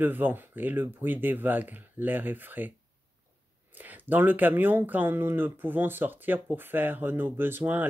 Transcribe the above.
Le vent et le bruit des vagues, l'air est frais. Dans le camion, quand nous ne pouvons sortir pour faire nos besoins à